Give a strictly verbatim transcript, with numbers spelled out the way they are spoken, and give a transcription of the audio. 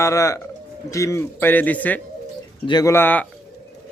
ডিম পেরে দিছে, যেগুলা।